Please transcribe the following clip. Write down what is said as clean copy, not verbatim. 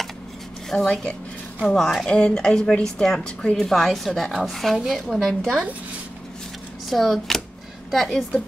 I like it a lot. And I already stamped created by so that I'll sign it when I'm done. So that is the